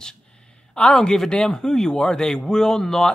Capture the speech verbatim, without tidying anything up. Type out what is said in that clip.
I don't give a damn who you are. They will not.